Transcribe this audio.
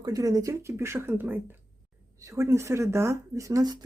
Рукоділля не тільки, більше хендмейд. Сьогодні середа, 18.